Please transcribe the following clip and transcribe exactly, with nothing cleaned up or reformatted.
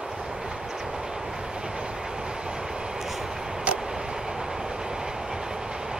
(no speech)